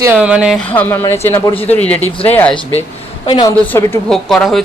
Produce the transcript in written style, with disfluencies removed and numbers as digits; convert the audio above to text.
মানে আমার মানে চেনা পরিচিত রিলেটিভসরাই আসবে। ওই নন্দোৎসব একটু ভোগ করা হয়েছে।